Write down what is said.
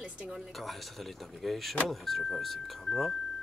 Car has satellite navigation, has reversing camera.